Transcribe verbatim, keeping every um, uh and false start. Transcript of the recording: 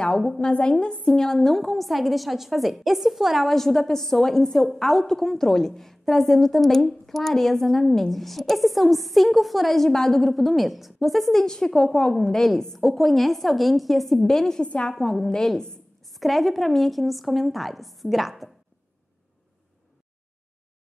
Algo, mas ainda assim ela não consegue deixar de fazer. Esse floral ajuda a pessoa em seu autocontrole, trazendo também clareza na mente. Esses são os cinco florais de Bach do Grupo do Medo. Você se identificou com algum deles? Ou conhece alguém que ia se beneficiar com algum deles? Escreve pra mim aqui nos comentários. Grata!